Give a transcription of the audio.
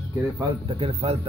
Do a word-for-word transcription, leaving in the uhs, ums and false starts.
¿Qué le falta? ¿Qué le falta?